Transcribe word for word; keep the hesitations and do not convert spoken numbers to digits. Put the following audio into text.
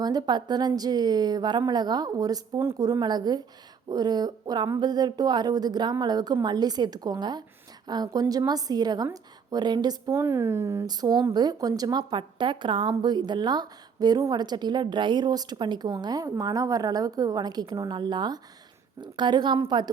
வந்து பதினஞ்சு வரமிளகா, ஒரு ஸ்பூன் குருமிளகு, ஒரு ஒரு ஐம்பது டு அறுபது கிராம் அளவுக்கு மல்லி சேர்த்துக்கோங்க. கொஞ்சமாக சீரகம், ஒரு ரெண்டு ஸ்பூன் சோம்பு, கொஞ்சமாக பட்டை, கிராம்பு, இதெல்லாம் வெறும் வடைச்சட்டியில் ட்ரை ரோஸ்ட் பண்ணிக்கோங்க. மணம் வர்ற அளவுக்கு வணக்கிக்கணும். நல்லா கருகாமல் பார்த்து.